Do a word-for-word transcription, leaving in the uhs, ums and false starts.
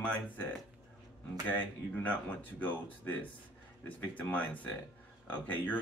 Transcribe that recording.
Mindset. Okay? You do not want to go to this, this victim mindset. Okay? You're